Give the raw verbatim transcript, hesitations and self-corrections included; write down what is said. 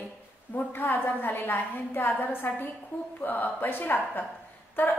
मोठा आजार झालेला आहे आणि त्या आजारासाठी खूप पैसे लागतात. तर.